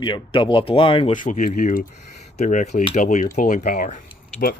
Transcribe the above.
double up the line, which will give you directly double your pulling power. But